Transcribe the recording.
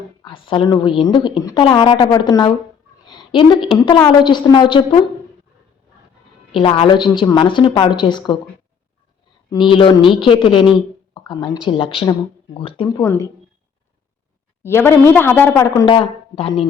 అస్సలు నువ్వు ఎందుకు ఇంతలా ఆరాటపడుతున్నావు? ఎందుకు ఇంతలా ఆలోచిస్తున్నావు చెప్పు? ఇలా ఆలోచించి మనసుని పాడు చేసుకోకు. నీలో నీకే తెలియని ఒక మంచి లక్షణము, గుర్తింపు ఉంది. ఎవరి మీద ఆధారపడకుండా దాన్ని.